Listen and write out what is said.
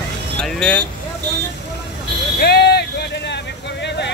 હાલે.